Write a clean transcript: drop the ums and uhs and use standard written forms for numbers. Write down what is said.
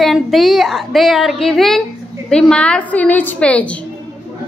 And they are giving the marks in each page.